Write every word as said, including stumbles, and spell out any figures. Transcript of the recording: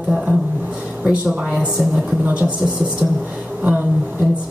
The um, racial bias in the criminal justice system, um, and it's